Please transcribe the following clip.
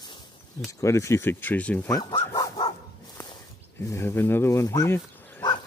There's quite a few fig trees, in fact. We have another one here.